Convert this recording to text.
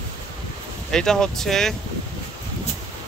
এটা হচ্ছে।